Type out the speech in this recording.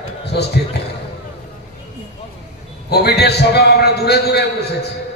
ষষ্ঠীর দিনে। কোভিডের সময় আমরা দূরে দূরে বসেছি।